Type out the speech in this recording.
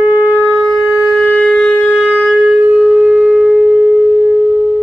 (no speech)